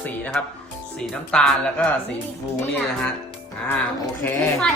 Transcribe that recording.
สีนะครับ สีน้ำตาลแล้วก็สีฟูนี่นะฮะ โอเค ไฟ